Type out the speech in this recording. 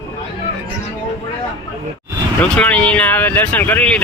રૂક્ષ્મણીજીના હવે દર્શન કરી લીધા.